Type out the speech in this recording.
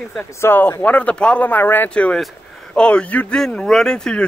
So one of the problem I ran to is, oh, you didn't run into your